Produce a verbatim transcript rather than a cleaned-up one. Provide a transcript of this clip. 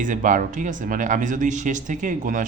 এই যে বারো, ঠিক আছে? মানে আমি যদি শেষ থেকে গোনা।